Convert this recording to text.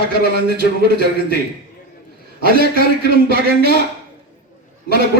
సహకారాలు అందించడం కూడా జరిగింది. అదే కార్యక్రమం భాగంగా మన.